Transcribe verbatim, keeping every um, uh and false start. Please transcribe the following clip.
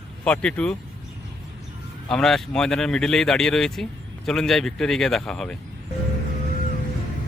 Forty two. আমরা ময়দানের মিডিলেই দাঁড়িয়ে রয়েছি। চলুন যাই, ভিক্টোরি গিয়ে দেখা হবে।